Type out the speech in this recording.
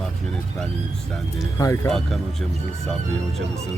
Yönetmenliğini üstlendiği, Harika. Hakan hocamızın, Sabri hocamızın,